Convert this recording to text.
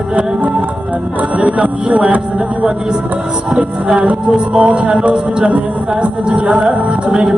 And they become beeswax, and the beeswax is split and into small candles which are then fastened together to make a